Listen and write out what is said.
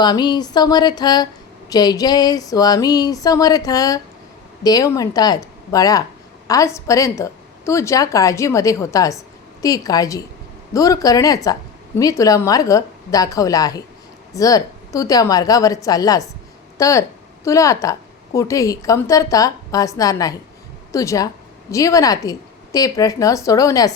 स्वामी समर्थ, जय जय स्वामी समर्थ. देव म्हणतात, बाळा, आजपर्यंत तू ज्या काळजीमध्ये होतास ती काळजी दूर करण्याचा मी तुला मार्ग दाखवला आहे. जर तू त्या मार्गावर चाललास तर तुला आता कुठेही कमतरता भासणार नाही. तुझ्या जीवनातील ते प्रश्न सोडवण्यासाठी.